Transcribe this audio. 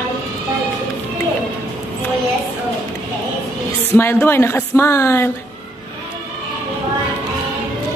But it's still 4 years old. Smile daw ay, naka-smile.